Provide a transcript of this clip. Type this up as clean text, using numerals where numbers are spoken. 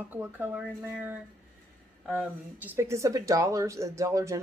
Aqua color in there. Just picked this up at Dollar General.